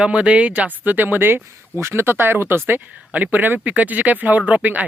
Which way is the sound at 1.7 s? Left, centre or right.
Right.